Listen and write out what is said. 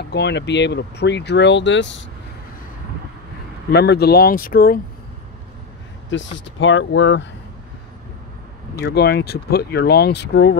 Going to be able to pre-drill this. Remember the long screw? This is the part where you're going to put your long screw.